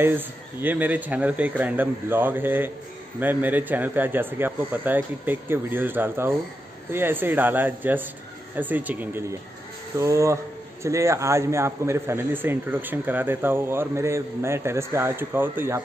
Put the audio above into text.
ये मेरे चैनल पे एक रैंडम ब्लॉग है। मैं मेरे चैनल पे आज जैसे कि आपको पता है कि टेक के वीडियोस डालता हूँ, तो ये ऐसे ही डाला है जस्ट ऐसे ही चेकिंग के लिए। तो चलिए आज मैं आपको मेरे फैमिली से इंट्रोडक्शन करा देता हूँ। और मैं टेरेस पे आ चुका हूँ, तो यहाँ।